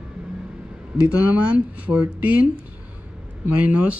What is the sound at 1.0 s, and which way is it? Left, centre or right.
Speech, right.